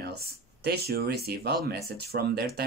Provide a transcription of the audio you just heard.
They should receive all messages from their